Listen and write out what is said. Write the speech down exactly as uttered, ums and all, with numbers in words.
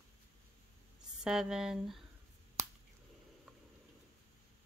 seven,